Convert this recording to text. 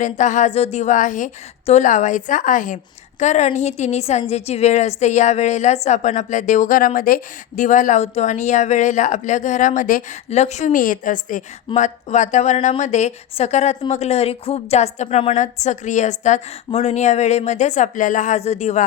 हा जो दिवा आहे तो लावायचा आहे, कारण ही तिन्ही सांजेची वेळ असते. या वेळेलाच आपण आपल्या देवघरामध्ये दिवा लावतो आणि या वेळेला आपल्या घरामध्ये लक्ष्मी येत असते. वातावरणामध्ये सकारात्मक लहरी खूप जास्त प्रमाणात सक्रिय असतात, म्हणून या वेळेमध्येच आपल्याला हा जो दिवा.